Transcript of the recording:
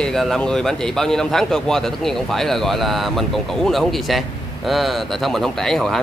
Làm người mà anh chị, bao nhiêu năm tháng trôi qua thì tất nhiên cũng phải là gọi là mình còn cũ nữa không gì xe. Tại sao mình không trẻ hồi?